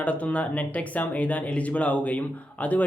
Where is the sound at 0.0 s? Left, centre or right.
Left.